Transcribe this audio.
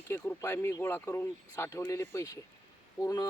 एक एक रुपया मी गोळा करून साठवलेले पैसे पूर्ण.